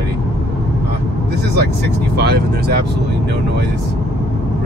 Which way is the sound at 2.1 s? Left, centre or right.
Right.